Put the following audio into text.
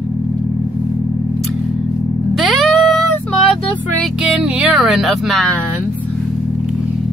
This mother freaking urine of mine.